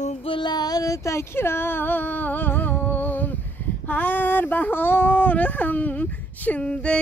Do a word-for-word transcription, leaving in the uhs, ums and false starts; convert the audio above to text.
Bular takror, har bahor ham shunday.